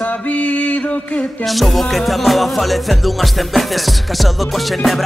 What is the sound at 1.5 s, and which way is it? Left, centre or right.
Music, centre.